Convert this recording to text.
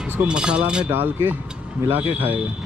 इसको मसाला में डाल के मिला के खाएगा।